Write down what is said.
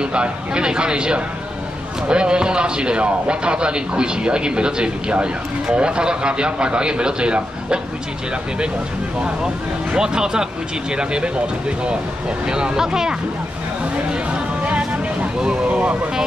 大，给你看一下。我讲老实的哦，我透早已经开市啊，已经卖足济物件去啊。哦，我透早家己仔摆已经卖足济人，我开市一个人加买5000几箍。我透早开市一个人加买5000几箍啊。哦，惊啦。 OK 啦。无。